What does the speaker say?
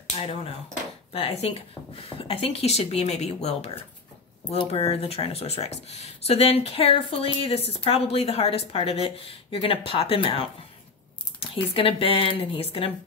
I don't know. But I think he should be maybe Wilbur. Wilbur the Tyrannosaurus Rex. So then carefully, this is probably the hardest part of it, you're gonna pop him out. He's gonna bend and he's gonna